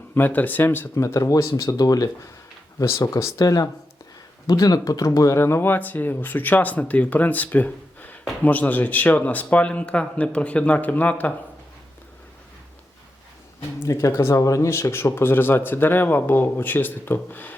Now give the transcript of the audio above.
1,70 м, 1,80 м, доволі висока стеля. Будинок потребує реновації, осучаснити і, в принципі, можна жити. Ще одна спаленка, непрохідна кімната. Як я казав раніше, якщо позрізати ці дерева або очистити, то